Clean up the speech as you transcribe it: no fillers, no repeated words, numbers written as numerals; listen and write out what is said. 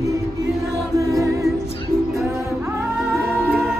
Beloved.